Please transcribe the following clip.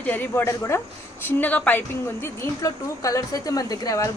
Zari border కూడా చిన్నగా piping ఉంది. దీంట్లో 2 కలర్స్ అయితే మన దగ్గర అవైలబుల్.